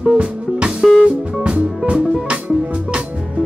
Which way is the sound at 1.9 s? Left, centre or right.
Right.